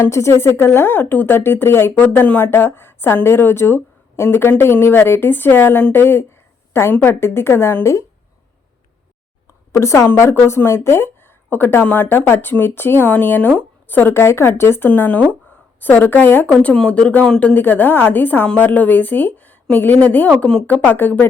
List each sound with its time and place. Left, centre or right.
0.0 s a woman's voice: left
9.7 s a woman's voice: left
16.5 s speech: centre
17.5 s a woman's voice: left
20.7 s a woman's voice: left